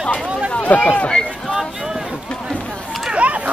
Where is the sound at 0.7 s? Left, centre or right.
Left.